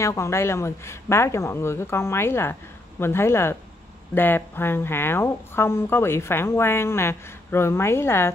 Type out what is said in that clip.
Còn đây là mình báo cho mọi người cái con máy là mình thấy là đẹp hoàn hảo, không có bị phản quang nè, rồi máy là.